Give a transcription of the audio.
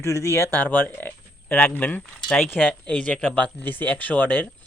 দিয়ে তারপর রাখবেন, রাইখা এই যে একটা বাতি দিছি 100 ওয়াটের।